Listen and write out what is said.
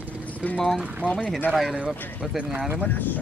คือมองไม่เห็นอะไรเลยว่าเปอร์เซ็นต์งานแล้วมัน